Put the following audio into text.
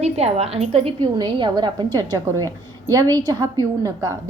कधी प्यावा आणि कधी पिऊ नये यावर आपण चर्चा करूया. यावेळी चहा पिऊ नका.